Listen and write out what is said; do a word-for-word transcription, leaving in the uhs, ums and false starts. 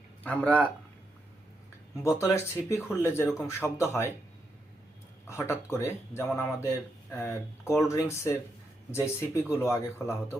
আমরা বোতলের ছিপি খুললে যেরকম শব্দ হয় হঠাৎ করে, যেমন আমাদের কোল্ড ড্রিঙ্কসের যে ছিপিগুলো আগে খোলা হতো।